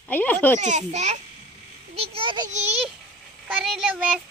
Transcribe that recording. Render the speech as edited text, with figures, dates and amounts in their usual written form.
అయ్యో, వచ్చేసింది. దిగురికి కర్రీలో.